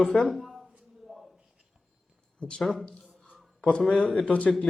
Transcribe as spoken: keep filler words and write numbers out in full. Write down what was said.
Fail. আচ্ছা, প্রথমে এটা হচ্ছে।